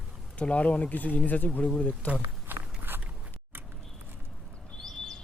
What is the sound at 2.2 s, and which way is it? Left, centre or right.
Walk, right.